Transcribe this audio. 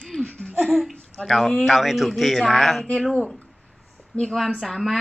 เกาให้ถูกที่นะ ดีใจที่ลูกมีความสามารถ